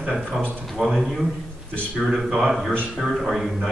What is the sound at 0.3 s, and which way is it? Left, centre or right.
Speech, centre.